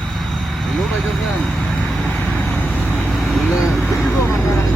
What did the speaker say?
উঠাইতেছেন।